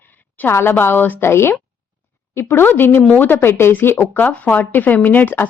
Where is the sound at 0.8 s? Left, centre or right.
Left.